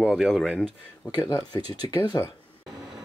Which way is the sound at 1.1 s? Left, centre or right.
Left.